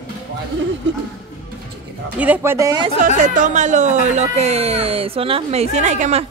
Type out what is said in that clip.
Y después de eso se toma lo que son las medicinas y qué más.